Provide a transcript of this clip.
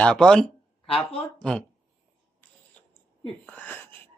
Hapon? Hapon?